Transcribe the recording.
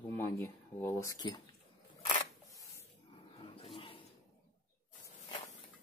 Бумаги, волоски. Вот они.